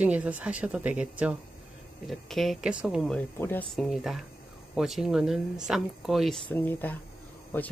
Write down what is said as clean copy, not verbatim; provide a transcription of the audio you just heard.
중에서 사셔도 되겠죠. 이렇게 깨소금을 뿌렸습니다. 오징어는 삶고 있습니다.